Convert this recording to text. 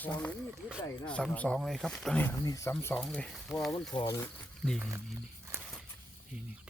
ซ้ำสองเลยครับ ตัวนี้ ตัวนี้ซ้ำสองเลย เพราะว่ามันของ นี่ นี่ นี่ นี่ นี่